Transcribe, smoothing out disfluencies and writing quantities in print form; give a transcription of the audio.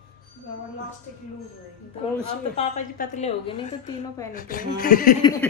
Elastic loose होएगी। कौन सी? अब तो पापा जी पतले हो गए, नहीं तो तीनों पहने थे।